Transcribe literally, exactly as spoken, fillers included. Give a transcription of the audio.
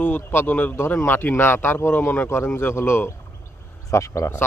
উৎপাদনের ধরেন মাটি না, তারপরেও মনে করেন যে হলো চাষ করা হয়।